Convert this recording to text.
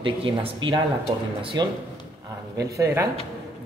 De quien aspira a la coordinación a nivel federal.